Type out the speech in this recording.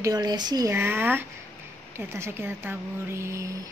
Diolesi ya. Di atasnya kita taburi.